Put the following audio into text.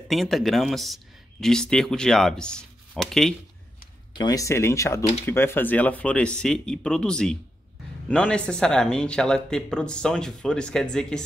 70 gramas de esterco de aves, ok? Que é um excelente adubo que vai fazer ela florescer e produzir. Não necessariamente ela ter produção de flores quer dizer que